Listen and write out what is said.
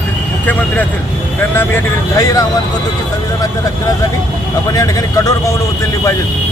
मुख्यमंत्री असतील, त्यांना आम्ही या ठिकाणी जाहीर आवाहन करतो की संविधानाच्या रक्षणासाठी आपण या ठिकाणी कठोर पावलं उचलली पाहिजेत.